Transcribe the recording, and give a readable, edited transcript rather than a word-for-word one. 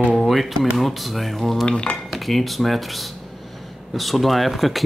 8 minutos, velho, rolando 500 metros. Eu sou de uma época que